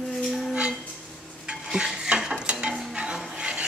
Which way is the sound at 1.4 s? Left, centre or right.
Centre.